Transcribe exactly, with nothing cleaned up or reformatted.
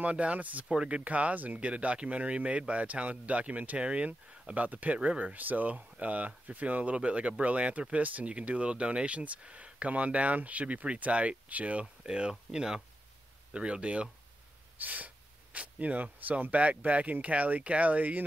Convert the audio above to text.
Come on down to support a good cause and get a documentary made by a talented documentarian about the Pitt River. So uh, if you're feeling a little bit like a brolanthropist and you can do little donations, come on down. Should be pretty tight, chill, ill, you know, the real deal. You know, so I'm back, back in Cali, Cali, you know.